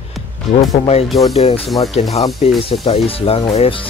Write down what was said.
Dua pemain Jordan semakin hampir sertai Selangor FC.